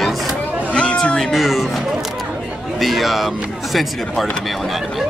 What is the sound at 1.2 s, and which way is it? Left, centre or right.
Speech, centre.